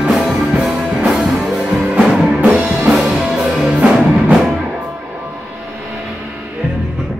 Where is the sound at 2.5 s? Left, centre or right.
Centre.